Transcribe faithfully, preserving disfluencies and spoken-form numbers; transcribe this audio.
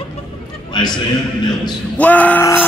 Isaiah Mills. Wow!